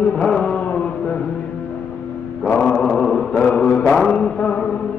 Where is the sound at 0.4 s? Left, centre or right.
Left.